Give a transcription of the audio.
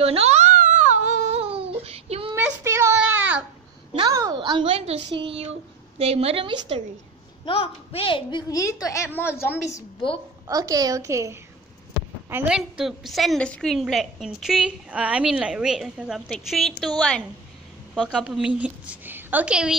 No! You messed it all up. No, I'm going to see you the murder mystery. No, wait, we need to add more zombies, bro. Okay. I'm going to send the screen black in 3, I mean like red or something. 3, 2, 1 for a couple minutes. Okay, we.